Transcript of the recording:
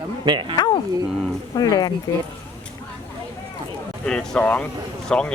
นี่ เอ้า มันแล่นสิ เลข 2 2